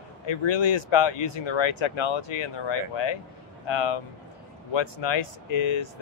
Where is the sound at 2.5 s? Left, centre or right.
Left.